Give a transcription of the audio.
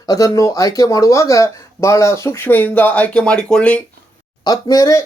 ಅದನ್ನು ಆಯ್ಕೆ ಮಾಡುವಾಗ ಬಹಳ ಸೂಕ್ಷ್ಮೆಯಿಂದ ಆಯ್ಕೆ ಮಾಡಿಕೊಳ್ಳಿ. ಆತ್ಮೀಯರೇ.